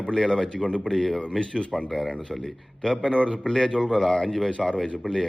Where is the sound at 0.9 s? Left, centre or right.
Centre.